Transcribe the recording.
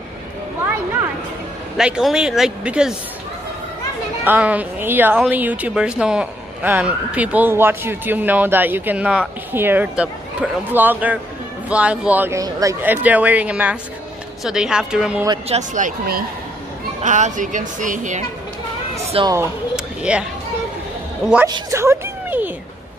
Why not? Like only like because yeah, only YouTubers know and people who watch YouTube know that you cannot hear the vlogger while vlogging, like if they're wearing a mask, so they have to remove it, just like me, as you can see here. So yeah, why she's hugging me?